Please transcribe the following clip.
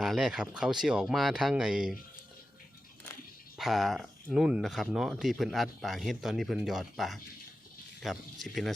แรกครับ เขาสิออกมาทางไอ้ ผ้านุ่นนะครับเนาะที่เพิ่นอัดปากเฮ็ดตอนนี้เพิ่นหยอดปาก ครับสิเป็น